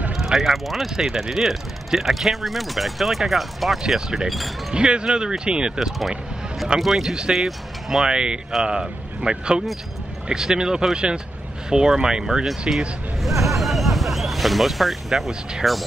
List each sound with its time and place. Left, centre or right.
0.1 s speech: centre
4.7 s speech: right
5.8 s speech: centre
8.0 s speech: right
13.2 s a sound: centre
15.6 s speech: centre